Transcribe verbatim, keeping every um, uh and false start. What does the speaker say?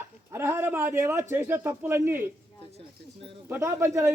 హరహర మహాదేవ, చేసిన తప్పులన్నీ పటాపంచలు.